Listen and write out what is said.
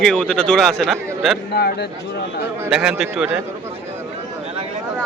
কবুতরটা জোড়া আছে না এটার? না, এটা জোড়া না। দেখান তো একটু এটা।